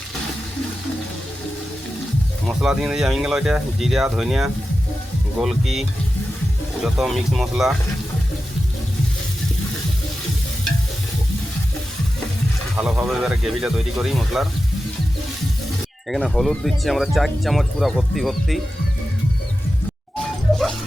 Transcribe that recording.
মশলা দিয়ে দিয়ে হয়ে গেল এটা জিরা, ধনিয়া, গোলকি, যত মিক্স মশলা। ভালোভাবে এবারে গ্রেভিটা তৈরি করি মশলার। এখানে হলুদ দিচ্ছি আমরা 4 চামচ পুরো ভর্তি ভর্তি।